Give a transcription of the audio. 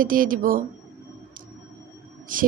দিয়ে দিব।